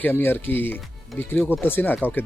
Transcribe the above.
আমি আর কি বিক্রিও করতেছি না, কাউকে।